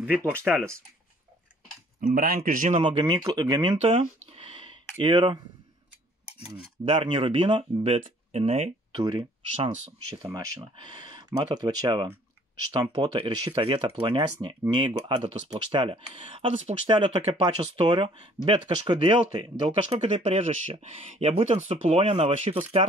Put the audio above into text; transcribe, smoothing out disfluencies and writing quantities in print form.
Dvi plokštelės. Brankių žinomo gamintojo ir dar ne rubino, bet jinai turi šansų šitą mašiną. Matot, va čia va štampuota ir šita vieta plonesnė negu adatos plokštelė. Adatos plokštelė tokio pačio storio, bet kažkodėl tai, dėl kažkokio tai priežasčio, jie būtent suplonina va šitus.